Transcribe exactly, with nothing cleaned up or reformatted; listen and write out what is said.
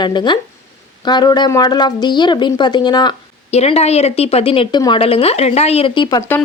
ரெண்டுங்க. காரோட model of the year அப்படின்னு பார்த்தீங்கன்னா இரண்டாயிரத்தி பதினெட்டு மாடலுங்க. ரெண்டாயிரத்தி பத்தொன்பது.